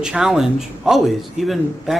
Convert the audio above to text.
Challenge always, even back.